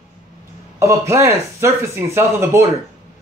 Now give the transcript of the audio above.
Of a plan surfacing south of the border.